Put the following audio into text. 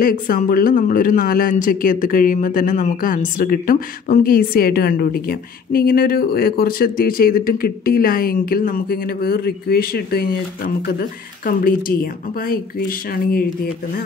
എക്സാമ്പിളിൽ നമ്മളൊരു 4-5 എത്തി കഴിയുമ്പോൾ തന്നെ നമുക്ക് ആൻസർ കിട്ടും. അപ്പോൾ നമുക്ക് ഈസി ആയിട്ട് കണ്ടുപിടിക്കാം. ഇനി ഇങ്ങനെ ഒരു കുറച്ച് ചെയ്തിട്ടും കിട്ടിയില്ല എങ്കിൽ നമുക്കിങ്ങനെ വേറൊരു ഇക്വേഷൻ ഇട്ട് കഴിഞ്ഞാൽ നമുക്കത് കംപ്ലീറ്റ് ചെയ്യാം. അപ്പോൾ ആ ഇക്വേഷൻ ആണെങ്കിൽ എഴുതിയേക്കുന്നത്.